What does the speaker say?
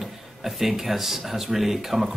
I think has really come across.